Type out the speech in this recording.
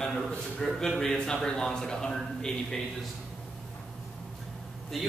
It's a good read. It's not very long. It's like 180 pages. The